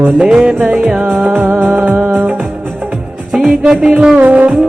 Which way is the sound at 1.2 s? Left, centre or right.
Right.